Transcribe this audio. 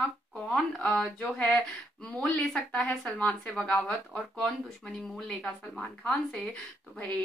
कौन जो है मोल ले सकता है सलमान से बगावत और कौन दुश्मनी मोल लेगा सलमान खान से। तो भाई।